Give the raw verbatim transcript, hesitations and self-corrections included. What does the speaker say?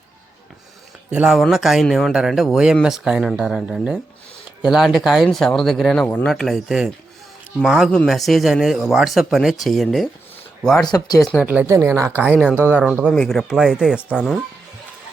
ఇలా ఉన్న కాయిన్ ఏమంటారంటే ఓఎంఎస్ కాయిన్ అంటారంటండి. ఇలాంటి కాయిన్స్ ఎవరి దగ్గరైనా ఉన్నట్లయితే మాకు మెసేజ్ అనేది వాట్సాప్ అనేది చేయండి. వాట్సాప్ చేసినట్లయితే నేను ఆ కాయిన్ ఎంత ధర ఉంటుందో మీకు రిప్లై అయితే ఇస్తాను.